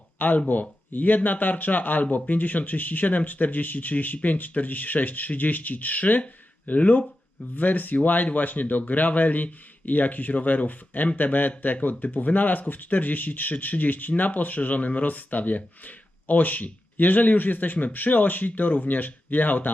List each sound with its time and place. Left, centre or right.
0.2 s speech: left